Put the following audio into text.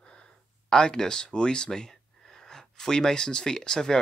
Agnes, release me. Freemasons, Sophie.